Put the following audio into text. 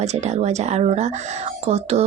বাজে, ডাক বাজে। আর ওরা কত।